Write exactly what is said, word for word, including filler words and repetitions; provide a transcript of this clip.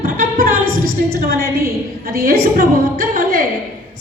ప్రకంపనాలు సృష్టించడం అనేది అది యేసు ప్రభు ఒక్కరి వల్లే.